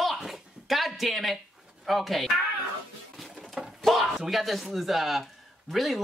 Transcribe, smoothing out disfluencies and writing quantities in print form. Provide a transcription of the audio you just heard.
Fuck! God damn it! Okay. Fuck! So we got this really